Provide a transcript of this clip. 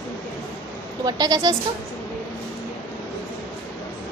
दुपट्टा कैसा है इसका?